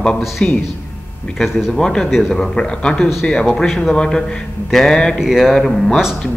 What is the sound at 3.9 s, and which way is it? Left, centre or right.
Speech, centre.